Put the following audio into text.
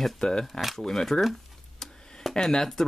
Hit the actual Wiimote trigger. And that's the